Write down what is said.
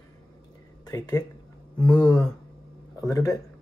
Thời tiết mưa a little bit.